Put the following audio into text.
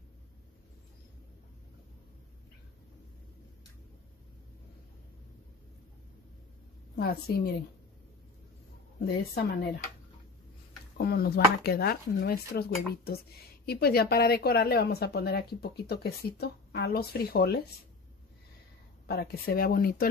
Así, miren. De esa manera. Como nos van a quedar nuestros huevitos. Y pues ya para decorar le vamos a poner aquí poquito quesito a los frijoles, para que se vea bonito.